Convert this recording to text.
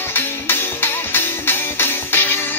に集めてた。